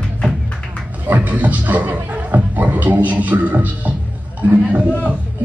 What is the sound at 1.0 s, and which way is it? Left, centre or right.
Speech, right.